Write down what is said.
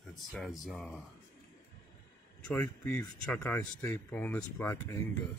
It says, Choice beef, chuckeye steak, boneless black Angus.